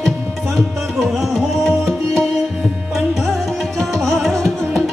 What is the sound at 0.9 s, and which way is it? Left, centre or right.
Tabla, centre.